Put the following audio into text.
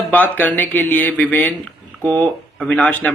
बात करने के लिए विवेन को अविनाश ने।